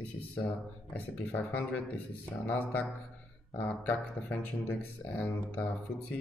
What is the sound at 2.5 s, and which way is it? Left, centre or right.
Speech, left.